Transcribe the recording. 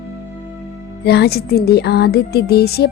രാജ്യത്തിന്റെ ആദ്യത്തെ ദേശീയ